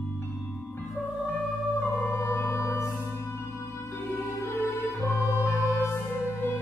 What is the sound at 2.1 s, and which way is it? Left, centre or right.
Music, left.